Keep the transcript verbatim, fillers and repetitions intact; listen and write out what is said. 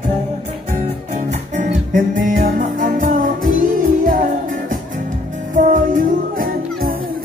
He mea maʻamau ia for you and I.